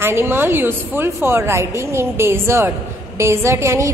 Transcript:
Animal useful for riding in desert. Desert यानी।